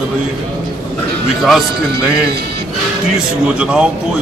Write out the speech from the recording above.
कर रही है। विकास के नए 30 योजनाओं को।